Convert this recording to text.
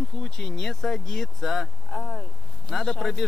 Случае не садиться. Надо пробежать.